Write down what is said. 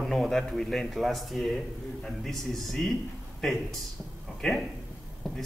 Know that we learned last year, and this is Z pent. Okay? This